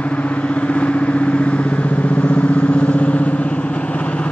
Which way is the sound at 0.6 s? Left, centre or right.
Left.